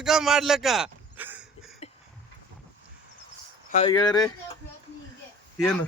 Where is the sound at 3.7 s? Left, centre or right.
Left.